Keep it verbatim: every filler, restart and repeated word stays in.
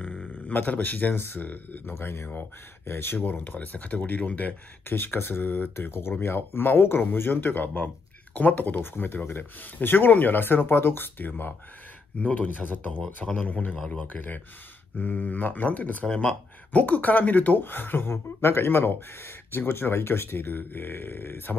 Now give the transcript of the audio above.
まあ、例えば自然数の概念を、えー、集合論とかですね、カテゴリー論で形式化するという試みは、まあ、多くの矛盾というか、まあ、困ったことを含めてるわけで、集合論にはラッセルのパラドックスっていう、まあ、喉に刺さった魚の骨があるわけで、うん、まあ、なんていうんですかね。まあ、僕から見ると、なんか今の人工知能が依拠している、えー、様